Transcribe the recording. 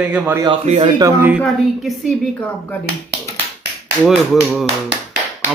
हमारी आखिरी आइटम जी। का नहीं, किसी भी काम का नहीं। ओए होए होए।